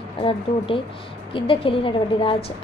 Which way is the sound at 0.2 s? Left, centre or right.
Left.